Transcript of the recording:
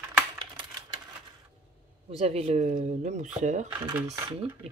Vous avez le mousseur, il est ici.